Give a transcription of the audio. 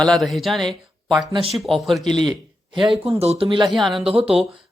मला रहेजाने partnership offer केली आहे. हे ऐकून गौतमीलाही आनंद होतो.